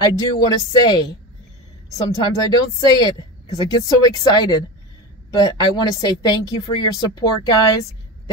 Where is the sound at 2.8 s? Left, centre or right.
Centre.